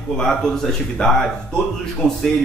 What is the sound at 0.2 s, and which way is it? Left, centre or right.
Speech, centre.